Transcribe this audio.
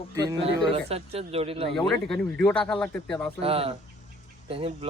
3 दिवस. प्रसादच्याच जोडीला. एवढ्या ठिकाणी व्हिडिओ टाकायला लागतात त्यात असं. हा, त्यांनी.